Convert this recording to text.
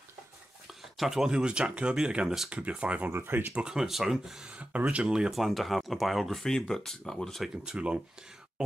Chapter 1, who was Jack Kirby? Again, this could be a 500-page book on its own. Originally, I planned to have a biography, but that would have taken too long.